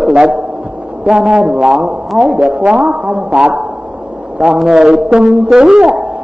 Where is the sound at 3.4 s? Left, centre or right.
Centre.